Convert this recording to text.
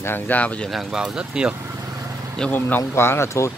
Hàng ra và chuyển hàng vào rất nhiều. Nhưng hôm nóng quá là thôi.